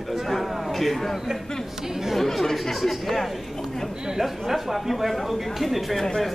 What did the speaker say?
That's good. Kidney. Filtration system. That's why people have to go get kidney transplants.